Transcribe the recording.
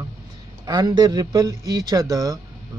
and they repel each other.